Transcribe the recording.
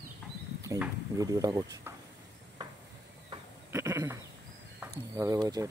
এই ভিডিওটা করছি। এইভাবে হয়েছে।